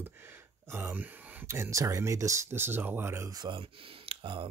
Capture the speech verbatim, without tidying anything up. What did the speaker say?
Um, and sorry, I made this, this is all out of um, uh,